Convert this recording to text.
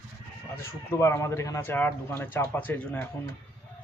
আচ্ছা শুক্রবার আমাদের এখানে আছে হাট, দোকানে চাপ আছে, এই জন্য এখন।